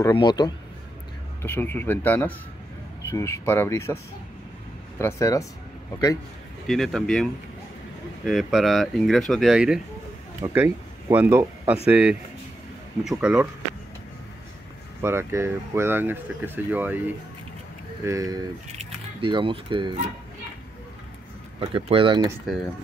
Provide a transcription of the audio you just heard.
Remoto. Estas son sus ventanas, sus parabrisas traseras, ok. Tiene también para ingreso de aire, ok, cuando hace mucho calor, para que puedan, qué sé yo, ahí, digamos que para que puedan,